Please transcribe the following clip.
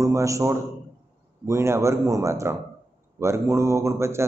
વર્ગમૂળમાં 16 ગુણ્યા વર્ગમૂળમાં 3, વર્ગમૂળમાં 49.